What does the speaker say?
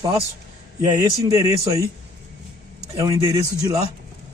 Espaço. E é esse endereço aí. É o endereço de lá.